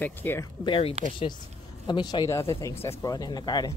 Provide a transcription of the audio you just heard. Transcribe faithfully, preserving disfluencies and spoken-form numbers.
Back here, berry bushes. Let me show you the other things that's growing in the garden.